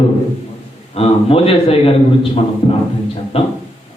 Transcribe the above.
మోజేసయ్య గారి గురించి మనం ప్రార్థన చేద్దాం.